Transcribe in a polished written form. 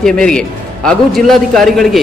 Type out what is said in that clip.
ಮೇರೆಗೆ ಹಾಗೂ ಜಿಲ್ಲಾಧಿಕಾರಿಗಳಿಗೆ.